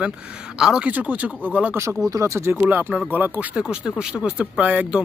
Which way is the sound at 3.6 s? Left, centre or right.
Centre.